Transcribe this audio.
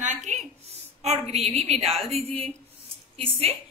के और ग्रेवी में डाल दीजिए। इससे।